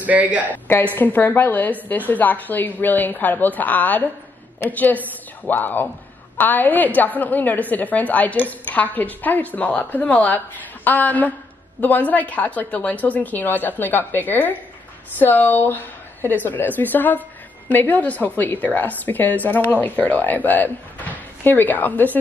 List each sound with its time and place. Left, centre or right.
0.0 s a woman's voice: right
0.9 s a woman's voice: left